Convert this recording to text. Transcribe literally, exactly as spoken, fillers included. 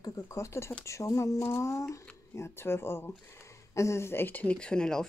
Gekostet hat, schauen wir mal. Ja, zwölf Euro. Also es ist echt nichts für eine Lauf.